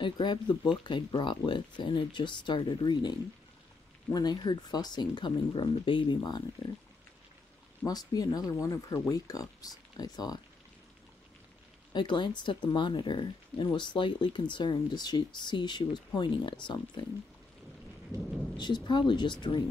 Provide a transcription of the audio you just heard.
I grabbed the book I'd brought with and had just started reading when I heard fussing coming from the baby monitor. Must be another one of her wake-ups, I thought. I glanced at the monitor and was slightly concerned to see she was pointing at something. She's probably just dreaming.